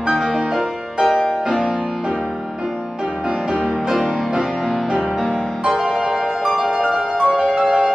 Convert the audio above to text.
(no speech)